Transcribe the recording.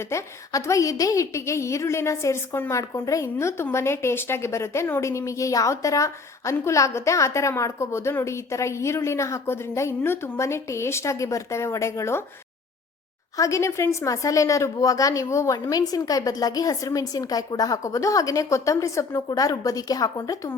ಅಥವಾ ಇದೇ ಹಿಟ್ಟಿಗೆ ಈರುಳ್ಳಿನ ಸೇರಿಸ್ಕೊಂಡು ಮಾಡ್ಕೊಂಡ್ರೆ ಇನ್ನೂ ತುಂಬಾನೇ ಟೇಸ್ಟಾಗಿ ಬರುತ್ತೆ. ನೋಡಿ, ನಿಮಗೆ ಯಾವ ಥರ ಅನುಕೂಲ ಆಗುತ್ತೆ ಆ ಥರ ಮಾಡ್ಕೋಬೋದು. ನೋಡಿ, ಈ ಥರ ಈರುಳ್ಳಿನ ಹಾಕೋದ್ರಿಂದ ಇನ್ನೂ ತುಂಬಾನೇ ಟೇಸ್ಟಾಗಿ ಬರ್ತವೆ ವಡೆಗಳು. ಹಾಗೆಯೇ ಫ್ರೆಂಡ್ಸ್, ಮಸಾಲೆನ ರುಬ್ಬುವಾಗ ನೀವು ಒಣಮೆಣಸಿನ್ಕಾಯಿ ಬದಲಾಗಿ ಹಸಿರು ಮೆಣಸಿನ್ಕಾಯಿ ಕೂಡ ಹಾಕೋಬೋದು. ಹಾಗೆಯೇ ಕೊತ್ತಂಬರಿ ಸೊಪ್ಪನ್ನು ಕೂಡ ರುಬ್ಬೋದಿಕ್ಕೆ ಹಾಕೊಂಡ್ರೆ ತುಂಬ.